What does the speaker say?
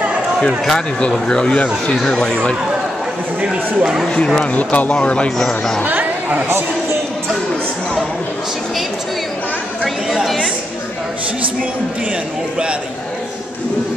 Here's Connie's little girl. You haven't seen her lately. She's running. Look how long her legs are now. She came to us, Mom. She came to you, huh? Are you moved in? She's moved in already.